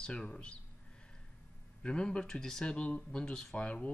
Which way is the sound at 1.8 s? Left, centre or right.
Centre.